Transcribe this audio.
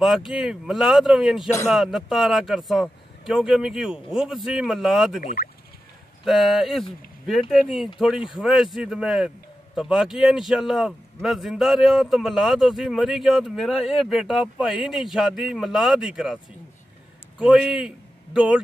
باقی میلاد نا وی انشاءاللہ نتارا کرساں، کیونکہ میکی حب سی میلاد نی۔ تے اس بیٹے نی تھوڑی خواہش سی تے میں، تے باقی انشاءاللہ میں زندہ رہیا تے میلاد ہوسی، مری گیا تے میرا اے بیٹا بھائی نی شادی میلاد ہی کراسی۔ کوئی ڈھول۔